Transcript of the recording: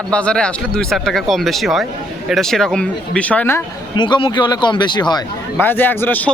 বাজারে আসলে 2-4 টাকা কম বেশি হয়, এটা সেরকম বিষয় না, মুখোমুখি হলে কম বেশি হয়। ভাই যে একজোড়া।